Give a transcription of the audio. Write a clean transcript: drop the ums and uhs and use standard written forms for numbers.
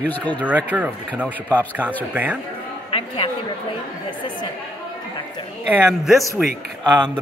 Musical director of the Kenosha Pops Concert Band. I'm Kathy Ripley, the assistant conductor. And this week on the